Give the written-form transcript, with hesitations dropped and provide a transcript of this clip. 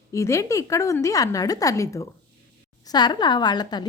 ఇదేంటి ఇక్కడ ఉంది అన్నాడు తల్లితో. సరళ వాళ్ళ తల్లి.